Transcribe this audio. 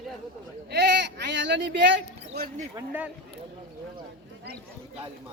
એ અહીંયા હાલો ની બે ઓજની ભંડાર.